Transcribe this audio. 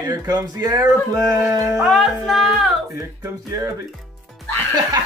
Here comes the aeroplane. Oh, it smells. Here comes the aeroplane.